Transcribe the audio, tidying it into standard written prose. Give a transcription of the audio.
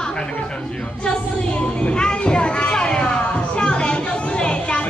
看那个相机哦。就是哎呀，少年就是会。